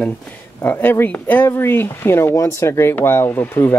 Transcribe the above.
And every you know, once in a great while they'll prove